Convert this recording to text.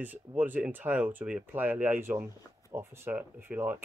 What does it entail to be a player liaison officer, if you like?